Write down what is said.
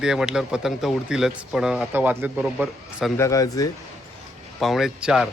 आहे म्हटल्यावर पतंग तर उडतीलच, पण आता वाजलेत बरोबर संध्याकाळचे 3:45.